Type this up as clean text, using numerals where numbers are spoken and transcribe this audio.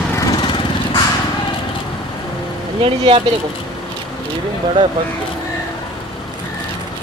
अंजनी जी यहाँ पे देखो। हीरिंग बड़ा है फंस गया।